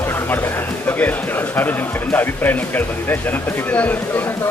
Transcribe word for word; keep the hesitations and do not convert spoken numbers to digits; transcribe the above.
ಮಾಡಬೇಕು ಅನ್ನೋದ್ರ ಬಗ್ಗೆ ಸಾರ್ವಜನಿಕರಿಂದ ಅಭಿಪ್ರಾಯವನ್ನು ಕೇಳಿ ಬಂದಿದೆ. ಜನಪ್ರತಿನಿಧಿಗಳು.